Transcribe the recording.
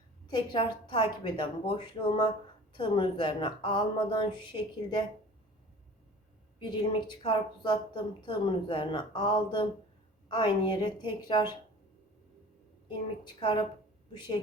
Tekrar takip eden boşluğuma tığımın üzerine almadan şu şekilde bir ilmek çıkarıp uzattım. Tığımın üzerine aldım. Aynı yere tekrar ilmek çıkarıp bu şekilde.